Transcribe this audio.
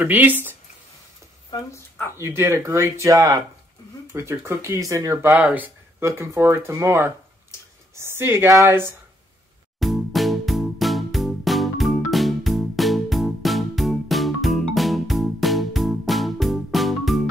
Beast, Thumbs up. You did a great job with your cookies and your bars. Looking forward to more. See you guys.